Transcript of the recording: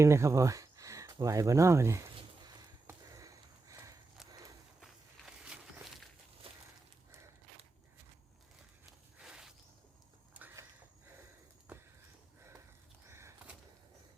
นะครับผม ไหวบ่น้อเนี่ย